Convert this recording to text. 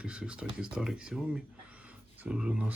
Кстати, старий Xiaomi. Це вже у нас.